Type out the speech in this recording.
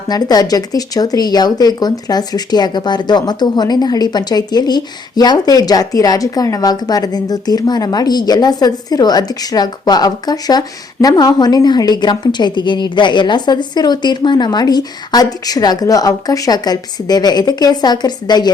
ಮಾತನಾಡಿದ ಜಗದೀಶ್ ಚೌಧರಿ, ಯಾವುದೇ ಗೊಂದಲ ಸೃಷ್ಟಿಯಾಗಬಾರದು ಮತ್ತು ಹೊನ್ನೇನಹಳ್ಳಿ ಪಂಚಾಯಿತಿಯಲ್ಲಿ ಯಾವುದೇ ಜಾತಿ ರಾಜಕಾರಣವಾಗಬಾರದೆಂದು ತೀರ್ಮಾನ ಮಾಡಿ ಎಲ್ಲ ಸದಸ್ಯರು ಅಧ್ಯಕ್ಷರಾಗುವ ಅವಕಾಶ ನಮ್ಮ ಹೊನ್ನೇನಹಳ್ಳಿ ಗ್ರಾಮ ಪಂಚಾಯಿತಿಗೆ ನೀಡಿದ ಎಲ್ಲ ಸದಸ್ಯರು ತೀರ್ಮಾನ ಮಾಡಿ ಅಧ್ಯಕ್ಷರಾಗಲು ಅವಕಾಶ ಕಲ್ಪಿಸಿದ್ದೇವೆ. ಇದಕ್ಕೆ ಸಹಕರಿಸಿದ.